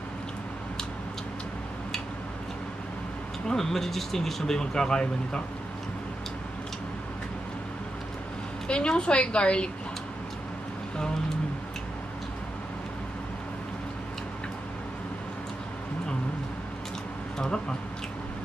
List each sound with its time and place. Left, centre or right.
3.4 s speech: centre
8.6 s a woman's voice: left
17.4 s speech: left